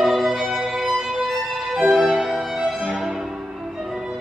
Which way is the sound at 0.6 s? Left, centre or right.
Centre.